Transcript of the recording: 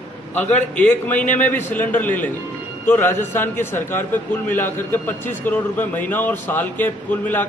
अगर एक महीने में भी सिलेंडर ले लेंगे तो राजस्थान की सरकार पे कुल मिलाकर के 25 करोड़ रुपए महीना और साल के कुल मिलाकर।